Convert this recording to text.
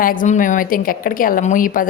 Maximum మేమైతే ఇంకెక్కడికి వెళ్ళము. ఈ 10